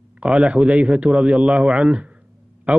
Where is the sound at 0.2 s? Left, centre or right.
Right.